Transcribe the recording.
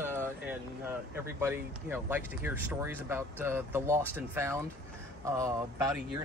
And everybody, likes to hear stories about the lost and found. About a year.